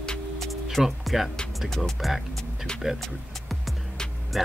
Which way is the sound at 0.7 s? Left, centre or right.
Centre.